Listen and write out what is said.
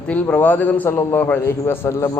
പ്രവാചകൻ സല്ലല്ലാഹു അലൈഹി വസല്ലമ.